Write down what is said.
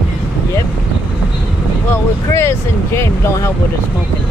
Yep. Well, with Chris and James don't help with the smoking.